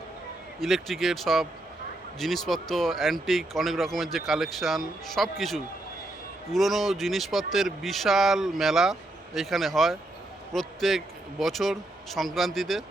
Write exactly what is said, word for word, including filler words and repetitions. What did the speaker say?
ইলেকট্রিকের সব জিনিসপত্র, অ্যান্টিক অনেক রকমের যে কালেকশান, সব কিছু পুরনো জিনিসপত্রের বিশাল মেলা এখানে হয় প্রত্যেক বছর সংক্রান্তিতে।